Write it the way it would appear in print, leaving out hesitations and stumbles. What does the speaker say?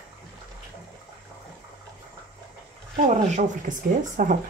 توا نرجعوه في الكسكاس. هاكا.